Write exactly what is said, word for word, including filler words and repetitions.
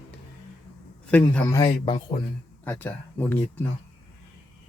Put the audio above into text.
ซึ่งทำให้บางคนอาจจะหงุดหงิดเนาะ